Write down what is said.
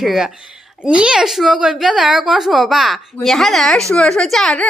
车。你也说过，你别在这光说我爸，你还在这说说驾驶证。